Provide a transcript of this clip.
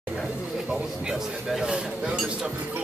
That other stuff is cool.